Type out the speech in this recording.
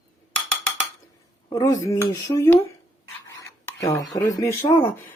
Розмішую. Так, розмішала.